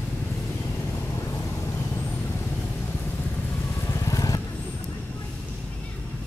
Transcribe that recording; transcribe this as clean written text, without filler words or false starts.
(no speech)